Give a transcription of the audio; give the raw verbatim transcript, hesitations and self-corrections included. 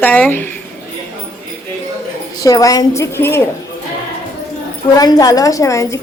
काय शेवयांची खीर, पुरण झालं, शेवयांची.